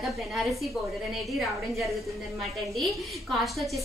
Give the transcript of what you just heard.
Banarasi border అనేది రావడం జరుగుతుంది అనమాట అండి. కాస్ట్ వచ్చేసి